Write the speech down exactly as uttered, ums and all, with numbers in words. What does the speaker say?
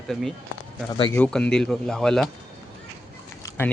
तर मी तर आता घेऊ कंदील लावायला. आणि.